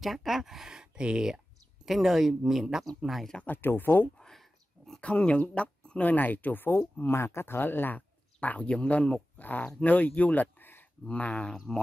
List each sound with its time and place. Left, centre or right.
0.0 s speech: centre
1.9 s speech: centre
3.4 s speech: left
4.2 s a sound: centre
5.0 s speech: left
6.8 s speech: left
9.4 s speech: left
11.1 s speech: left